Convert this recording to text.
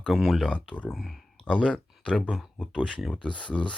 Акумулятору. Але треба уточнювати.